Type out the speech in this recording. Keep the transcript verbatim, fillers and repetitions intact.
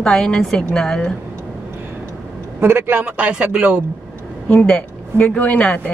Tayo ng signal. Magreklamo tayo sa Globe. Hindi. Gagawin natin.